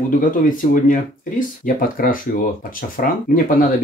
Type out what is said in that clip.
Буду готовить сегодня рис. Я подкрашу его под шафран. Мне понадобится